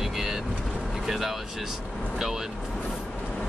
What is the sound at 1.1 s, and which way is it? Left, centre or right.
Speech, centre.